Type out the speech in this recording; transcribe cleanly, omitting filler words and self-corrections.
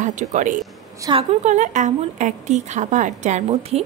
সাহায্য করে। সাগর কলা এমন একটি খাবার যার মধ্যে